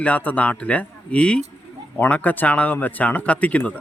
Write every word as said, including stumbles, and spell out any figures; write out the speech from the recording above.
ഇല്ലാത്ത നാട്ടിൽ ഈ ഉണക്ക ചാണകം വെച്ചാണ് കത്തിക്കുന്നത്.